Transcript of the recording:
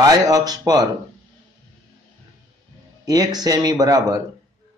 Y અક્ષ પર 1 semi બરાબર.